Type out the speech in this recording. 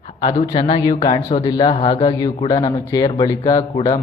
ಅದು ಚೆನ್ನಾಗಿಯೂ ಕಾಣಿಸೋದಿಲ್ಲ. ಹಾಗಾಗಿಯೂ ಕೂಡ ನಾನು ಚೇರ್ ಬಳಿಕ ಕೂಡ.